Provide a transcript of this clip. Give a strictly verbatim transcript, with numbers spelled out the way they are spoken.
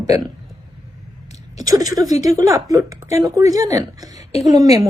ছোট ছোট ভিডিওগুলো আপলোড কেন করি জানেন? এগুলো মেমো।